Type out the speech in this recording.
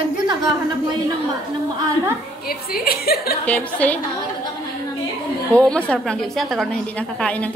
Andun, naghahanap ngayon ng maalat. KFC? KFC? Oo, masarap ng KFC. Ang tagal na hindi nakakain ng